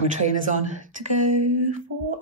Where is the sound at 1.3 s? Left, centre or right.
Centre.